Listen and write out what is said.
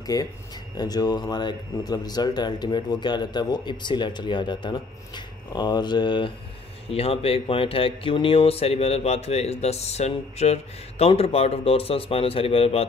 कि जो हमारा एक मतलब रिजल्ट है अल्टीमेट वो क्या आ जाता है, वो इप्सीलेटरली आ जाता है ना। और यहाँ पे एक पॉइंट है, cuneo cerebellar pathway is the central counterpart of dorsal spinocerebellar।